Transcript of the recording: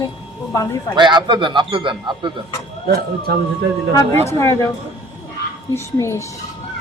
ও ভালোই পারে। ভাই, আপনি দেন, আপনি দেন, আপনি দেন। হাত দিয়ে ছড়া দাও। কিশমিশ।